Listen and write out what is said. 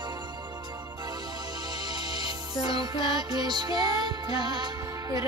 Są takie święta.